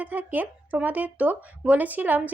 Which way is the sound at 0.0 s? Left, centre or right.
Right.